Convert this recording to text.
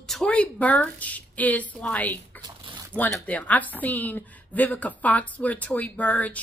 Tory Burch is like one of them. I've seen Vivica Fox wear Tory Burch.